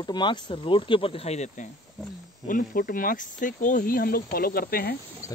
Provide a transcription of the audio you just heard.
Foot marks road के ऊपर दिखाई देते हैं, उन फुट मार्क्स से को ही हम लोग फॉलो करते हैं।